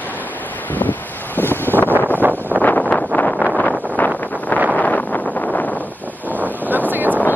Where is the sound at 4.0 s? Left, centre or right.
Left.